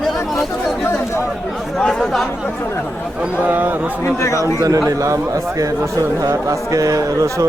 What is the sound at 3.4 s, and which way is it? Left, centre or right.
Speech, right.